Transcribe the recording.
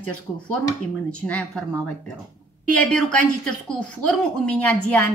Кондитерскую форму, и мы начинаем формовать пирог. Я беру кондитерскую форму, у меня диаметр.